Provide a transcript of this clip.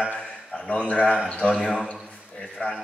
Alondra, Antonio, Fran.